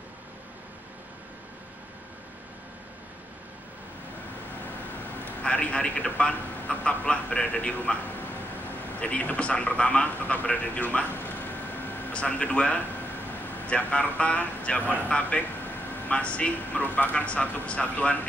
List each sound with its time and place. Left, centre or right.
5.2 s a man's voice: centre